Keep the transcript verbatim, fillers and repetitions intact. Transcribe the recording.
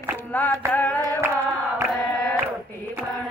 चूल्हा जलवावे रोटी।